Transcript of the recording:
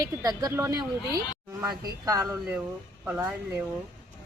దగ్గరలోనే ఉంది. మాకు కాలువలు లేవు, పొలాలు లేవు.